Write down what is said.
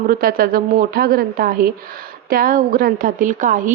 जो मोठा ग्रंथ आहे त्या ग्रंथातील काही.